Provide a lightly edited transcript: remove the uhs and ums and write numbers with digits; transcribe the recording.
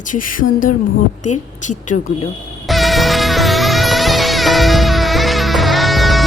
কিছু সুন্দর মুহূর্তের চিত্রগুলো।